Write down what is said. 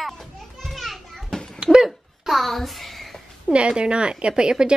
Boo! Paws. No, they're not. Go put your pajamas.